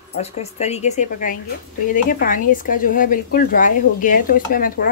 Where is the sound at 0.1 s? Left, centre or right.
Left.